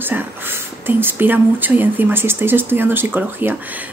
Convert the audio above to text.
O sea, te inspira mucho y encima si estáis estudiando psicología,